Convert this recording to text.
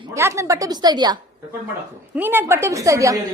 ಯಾಕೆ ನನ್ ಬಟ್ಟೆ ಬಿಚ್ತಾ ಇದೀಯಾ? ರೆಕಾರ್ಡ್ ಮಾಡಕು. ನೀನ್ ಯಾಕೆ ಬಟ್ಟೆ ಬಿಚ್ತಾ ಇದೀಯಾ?